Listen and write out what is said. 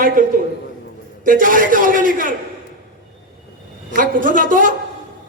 काय करतो त्याच्यावर एकदा वर्गणी कर. हा कुठं जातो?